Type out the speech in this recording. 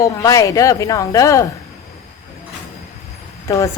มไว้เด้อพี่น้องเด้อ ตัว